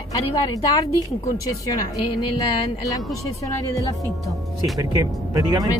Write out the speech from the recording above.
Arrivare tardi in concessionaria, nella concessionaria dell'affitto. Sì, perché praticamente.